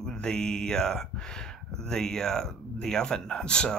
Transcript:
the oven. So.